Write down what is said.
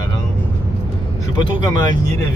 M'arrange. Je sais pas trop comment aligner la